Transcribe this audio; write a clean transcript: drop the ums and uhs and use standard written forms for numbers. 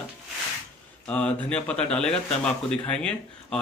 धनिया पत्ता डालेगा तब आपको दिखाएंगे।